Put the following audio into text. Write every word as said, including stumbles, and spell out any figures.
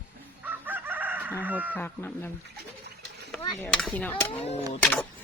มาหดผักน้ำน้ำเดี๋ยวพี่น้อง โอ้